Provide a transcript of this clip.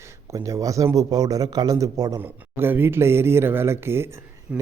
கொஞ்சம் வசம்பு பவுடரை கலந்து போடணும். உங்கள் வீட்டில் எரியிற விளக்கு.